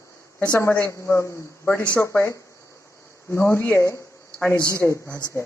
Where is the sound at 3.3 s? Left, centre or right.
Left.